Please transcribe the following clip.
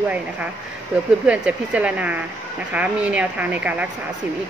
ด้วยนะคะเผื่อเพื่อนๆจะพิจารณานะคะ มีแนวทางในการรักษาสิวอีก